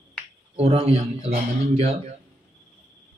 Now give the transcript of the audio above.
Orang yang telah meninggal.